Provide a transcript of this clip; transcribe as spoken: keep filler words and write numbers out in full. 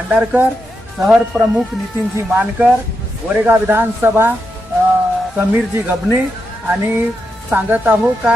भांडारकर, शहर प्रमुख नितीनजी मानकर, गोरेगाव विधानसभा अ, समीरजी गबने आणि सांगत आहो का.